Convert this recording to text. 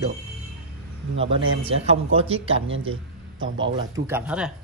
Được. Nhưng mà bên em sẽ không có chiếc cành nha anh chị, toàn bộ là chui cành hết ha.